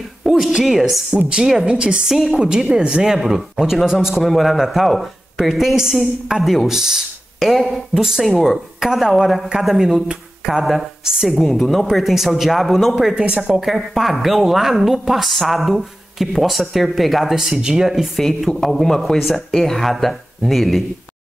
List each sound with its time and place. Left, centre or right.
0.2 s a sound: centre
0.7 s a woman's voice: centre
13.1 s a woman's voice: centre
13.7 s speech: centre
18.6 s speech: centre